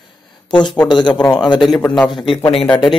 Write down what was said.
Post போட்டதுக்கப்புறம் அந்த delete button option click பண்ணிங்கன்னா டெலிட்.